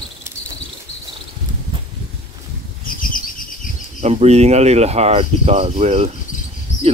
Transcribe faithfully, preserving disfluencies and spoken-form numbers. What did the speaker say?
I'm breathing a little hard because, well, you